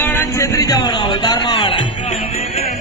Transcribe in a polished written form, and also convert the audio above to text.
વાળાને છેતરી જવાનો આવે, બારમા વાળા.